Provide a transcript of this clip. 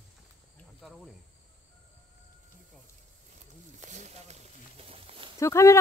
안 따라오네. 저 카메라.